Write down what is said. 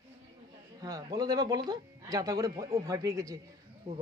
হ্যাঁ বলো তো, এবার বলো তো, যাতা করে ও ভয় পেয়ে গেছে। ও।